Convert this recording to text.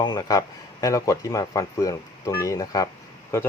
องนะครับ ให้เรากดที่มาฟันเฟืองตรงนี้นะครับ ก็จะ